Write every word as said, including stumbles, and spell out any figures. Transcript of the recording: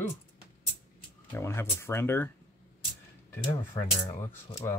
Ooh. That one have a friender? Did have a friender, and it looks like, well,